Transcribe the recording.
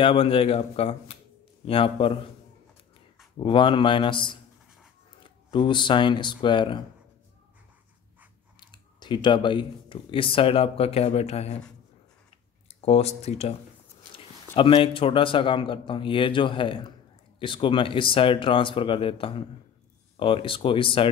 क्या बन जाएगा आपका यहाँ पर 1 minus 2 sine square theta by 2। इस साइड आपका क्या बैठा है, कोस थीटा। अब मैं एक छोटा सा काम करता हूँ, ये जो है इसको मैं इस साइड ट्रांसफ़र कर देता हूँ और इसको इस साइड।